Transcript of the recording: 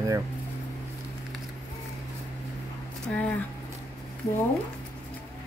Nhiêu? 3 4.